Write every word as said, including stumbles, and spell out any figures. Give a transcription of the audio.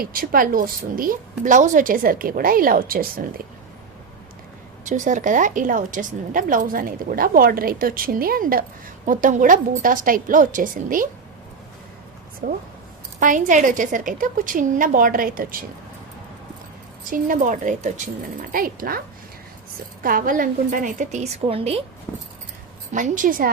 Rich పళ్ళు వస్తుంది. Blouse వచ్చేసరికి కూడా ఇలా వచ్చేస్తుంది. చూసారు కదా, ఇలా వచ్చేసింది అంటే బ్లౌజ్ అనేది కూడా బార్డర్ అయితే వచ్చింది. అండ్ మొత్తం కూడా బూటాస్ టైప్లో వచ్చేసింది. సో పైన సైడ్ వచ్చేసరికి అయితే ఒక చిన్న బార్డర్ అయితే వచ్చింది, చిన్న బార్డర్ అయితే వచ్చింది అనమాట ఇట్లా. సో కావాలనుకుంటానైతే తీసుకోండి, మంచి.